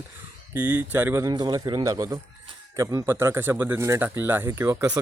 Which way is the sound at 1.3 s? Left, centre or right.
Right.